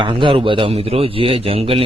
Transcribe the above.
Kangaroo બતાવો મિત્રો, જે જંગલની.